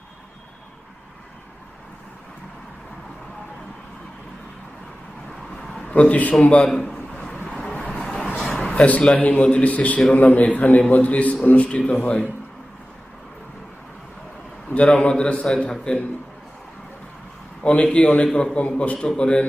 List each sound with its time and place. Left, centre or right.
5.5 s a sound: centre
5.9 s a man's voice: left
6.7 s a man's voice: centre
8.0 s vehicle: centre
8.4 s a sound: centre
8.6 s a man's voice: left
14.7 s a man's voice: left
17.6 s a man's voice: left
18.9 s a man's voice: centre